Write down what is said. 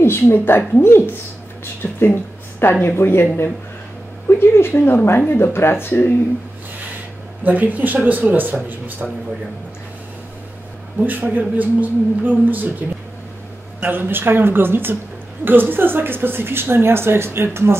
Mieliśmy tak nic w tym stanie wojennym. Chodziliśmy normalnie do pracy. Najpiękniejszego Sylwestra mieliśmy w stanie wojennym. Mój szwagier był muzykiem. A że mieszkają w Gozdnicy. Gozdnica jest takie specyficzne miasto, jak to